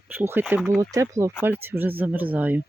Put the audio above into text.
Слухайте, було тепло, в пальці вже замерзаю.